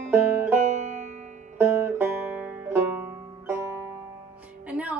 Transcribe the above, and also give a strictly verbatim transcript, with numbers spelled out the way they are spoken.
And now